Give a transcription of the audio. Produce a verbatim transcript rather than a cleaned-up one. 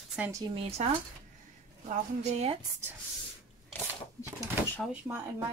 Zentimeter brauchen wir jetzt. Ich glaube, da schaue ich mal einmal.